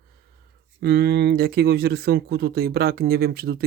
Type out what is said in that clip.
Jakiegoś rysunku tutaj brak, nie wiem, czy tutaj